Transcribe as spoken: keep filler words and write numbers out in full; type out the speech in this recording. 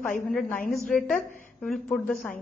five hundred nine is greater, we will put the sign.